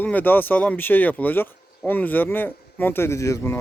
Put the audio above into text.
Ve daha sağlam bir şey yapılacak. Onun üzerine monte edeceğiz bunu.